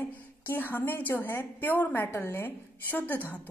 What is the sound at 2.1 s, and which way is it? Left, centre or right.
A woman's voice, left.